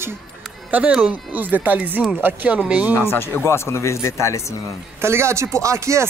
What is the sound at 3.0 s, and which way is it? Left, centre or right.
Speech, left.